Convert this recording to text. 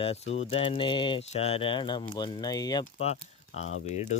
സുതനേ ശരണം പൊന്നയ്യപ്പ. അവിടു.